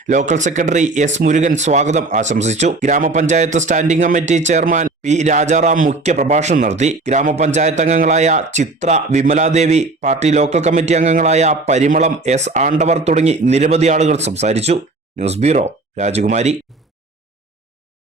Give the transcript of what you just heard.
Local secretary S Murugan സ്വാഗതം ആശംസിച്ചു. ഗ്രാമപഞ്ചായത്ത് standing committee chairman P Rajaram മുഖ്യ പ്രഭാഷണം നടത്തി. ഗ്രാമപഞ്ചായത്ത് അംഗങ്ങളായ ചിത്ര, വിമലാദേവി, party local committee അംഗങ്ങളായ പരിമളം, എസ് ആണ്ടവർ തുടങ്ങി നിരവധി ആളുകൾ സംസാരിച്ചു. ന്യൂസ് ബ്യൂറോ, രാജകുമാരി.